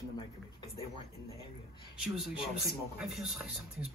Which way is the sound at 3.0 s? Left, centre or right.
Centre.